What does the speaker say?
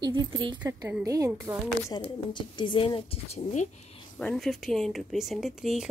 ఇది 3 కట్ అండి. ఎంత బాగుంది చూసారు, మంచి డిజైన్ వచ్చింది. 159 రూపీస్ అంటే 3.